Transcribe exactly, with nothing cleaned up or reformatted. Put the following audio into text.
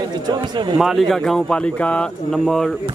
मालिका गाउँपालिका नम्बर।